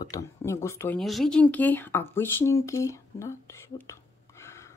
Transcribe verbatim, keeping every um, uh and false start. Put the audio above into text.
Вот он, не густой, не жиденький, обычненький. Да, то есть вот.